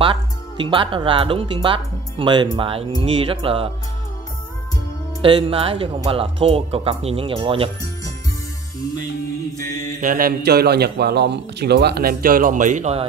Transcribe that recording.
Bass, tiếng bass nó ra đúng tiếng bass mềm mại, nghi rất là êm ái chứ không phải là thô cọc cọc như những dòng loa Nhật. Thì anh em chơi loa Nhật và loa, xin lỗi bác, anh em chơi loa Mỹ, loa.